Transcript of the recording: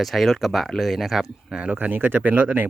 ใช้รถกระบะเลยนะครับรถคันนี้ก็จะเป็นรถอเนก